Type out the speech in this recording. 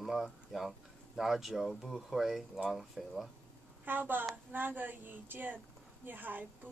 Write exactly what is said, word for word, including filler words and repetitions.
么样，那就不会浪费了。好吧，那个意见也还不。